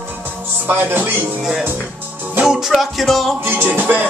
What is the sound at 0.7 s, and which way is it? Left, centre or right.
Music, right.